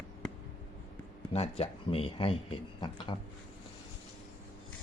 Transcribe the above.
น่าจะมีให้เห็นนะครับ